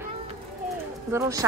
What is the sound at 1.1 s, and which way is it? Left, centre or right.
Speech, centre.